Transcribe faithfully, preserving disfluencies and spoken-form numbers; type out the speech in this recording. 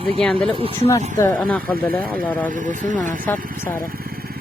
Degandilar, uch marta anaqa qildilar. Alloh rozi bo'lsin. Mana sap sariq.